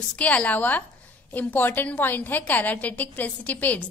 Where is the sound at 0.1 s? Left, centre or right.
Centre.